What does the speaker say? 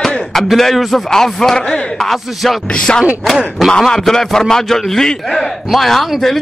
Cabdulaahi Yuusuf 4, Xasan Sheekh 5, Maxamed Cabdulaahi Farmaajo 6. May.